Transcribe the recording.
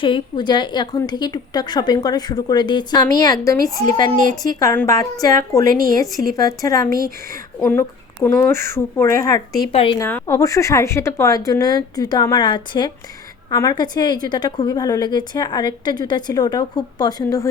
সেই পূজায় এখন থেকে টুকটাক শপিং করা শুরু করে দিয়েছি। আমি একদমই স্লিপার নিয়েছি, কারণ বাচ্চা কোলে নিয়ে স্লিপার ছাড়া আমি অন্য কোনো শু পরে হাঁটতেই পারি না। অবশ্য শাড়ির সাথে পরার জন্য জুতো আমার আছে। আমার কাছে এই জুতাটা খুবই ভালো লেগেছে। আরেকটা জুতা ছিল, ওটাও খুব পছন্দ।